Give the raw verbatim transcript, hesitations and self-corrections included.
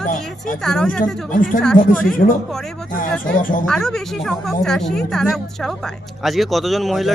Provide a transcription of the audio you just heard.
দিয়েছি, তারাও যাতে জমিতে চাষ করে এবং পরের বছর যাতে আরও বেশি সংখ্যক চাষি তারা উৎসাহ পায়। আজকে কতজন মহিলা?